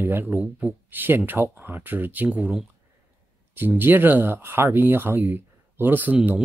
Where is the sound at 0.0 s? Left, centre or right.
Right.